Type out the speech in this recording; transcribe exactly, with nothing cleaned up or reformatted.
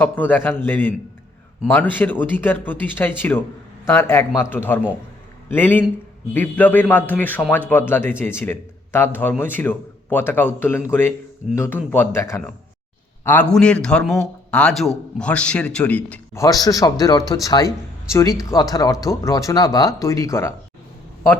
স্বপ্ন দেখান লেনিন। মানুষের অধিকার প্রতিষ্ঠাই ছিল তাঁর একমাত্র ধর্ম। লেনিন বিপ্লবের মাধ্যমে সমাজ বদলাতে চেয়েছিলেন। তার ধর্মই ছিল পতাকা উত্তোলন করে নতুন পথ দেখানো। আগুনের ধর্ম আজও ভস্মের চরিত। ভস্ম শব্দের অর্থ ছাই, চরিত কথার অর্থ রচনা বা তৈরি করা।